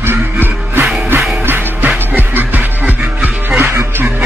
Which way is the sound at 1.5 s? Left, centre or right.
Right.